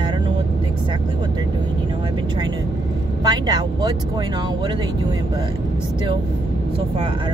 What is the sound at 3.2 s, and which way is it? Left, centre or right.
Speech, centre.